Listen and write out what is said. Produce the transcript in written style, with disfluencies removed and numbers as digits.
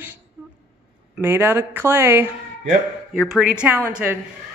Made out of clay. Yep. You're pretty talented.